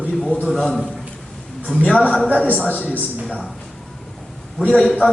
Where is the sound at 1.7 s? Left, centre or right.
Centre.